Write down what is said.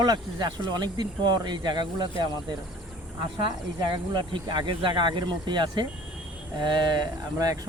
লাগছে যে আসলে অনেকদিন পর এই জায়গাগুলোতে আমাদের আসা। এই জায়গাগুলো ঠিক আগের জায়গা আগের মতোই আছে। আমরা এক।